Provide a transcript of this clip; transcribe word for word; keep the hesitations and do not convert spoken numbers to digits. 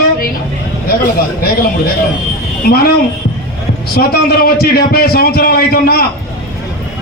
మనం స్వతంత్రం వచ్చి డెబ్బై సంవత్సరాలు అవుతున్నా.